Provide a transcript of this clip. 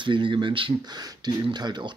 Wenige Menschen, die eben halt auch